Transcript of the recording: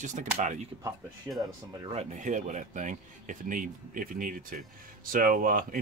Just think about it. You could pop the shit out of somebody right in the head with that thing if you needed to. So